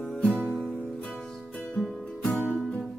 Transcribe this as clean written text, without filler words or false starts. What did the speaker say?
(no speech)